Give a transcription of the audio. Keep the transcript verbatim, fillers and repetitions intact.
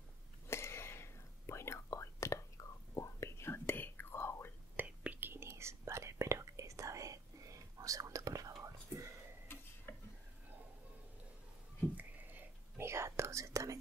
Bueno, hoy traigo un vídeo de haul de bikinis, ¿vale? Pero esta vez, un segundo por favor. Mi gato se está metiendo.